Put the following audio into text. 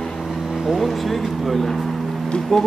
Onun şeyi gibi böyle. Baba.